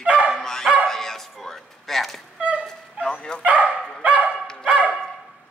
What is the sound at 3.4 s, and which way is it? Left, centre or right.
Speech, right.